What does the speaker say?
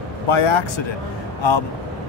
by accident.